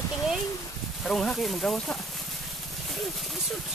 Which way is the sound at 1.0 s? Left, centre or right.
Centre.